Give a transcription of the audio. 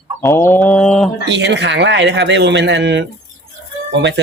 โอ้ อีเห็นขางลายนะครับ ได้บ่แม่นอัน บ่แม่นเสื